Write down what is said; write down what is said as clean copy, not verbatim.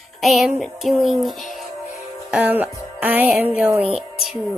I am going to